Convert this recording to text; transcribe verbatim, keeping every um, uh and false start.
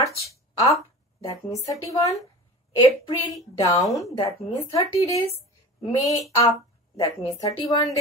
March up, that means thirty-one. April down, that means thirty days. May up, that means thirty-one.